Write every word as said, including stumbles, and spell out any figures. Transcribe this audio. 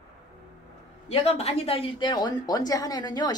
얘가 많이 달릴 때는 언, 언제 한 해는요.